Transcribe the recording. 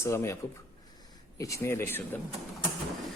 Sıvama yapıp içine yerleştirdim.